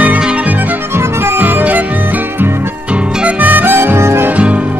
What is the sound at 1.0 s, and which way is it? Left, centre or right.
Music, right.